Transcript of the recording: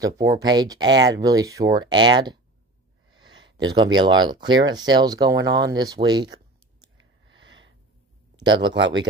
A 4-page ad, really short ad. There's going to be a lot of clearance sales going on this week. Doesn't look like we